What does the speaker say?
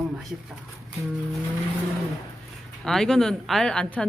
너무 맛있다. 아, 이거는 알 안 찬.